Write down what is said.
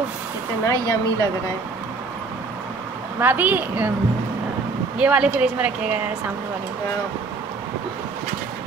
कितना यमी लग रहा है। भाभी ये वाले फ्रिज में रखिएगा यार, सामने वाले। हाँ।